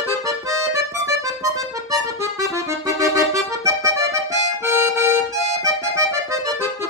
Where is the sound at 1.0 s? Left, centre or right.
Centre.